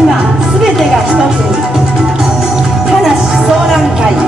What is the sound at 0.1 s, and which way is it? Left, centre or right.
Music, centre.